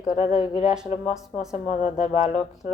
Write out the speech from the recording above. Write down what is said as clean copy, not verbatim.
করা যায়, ওইগুলো আসলে মসমসে মজাদার ভালো।